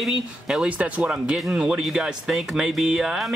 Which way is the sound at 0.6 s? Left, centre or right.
Centre.